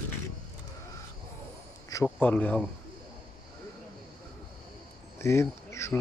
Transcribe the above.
Çok parlıyor abi. Değil. Şurada.